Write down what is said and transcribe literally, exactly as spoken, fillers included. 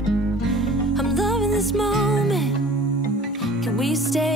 I'm loving this moment. Can we stay?